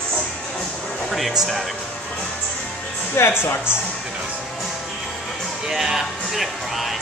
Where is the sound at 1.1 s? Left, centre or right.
Centre.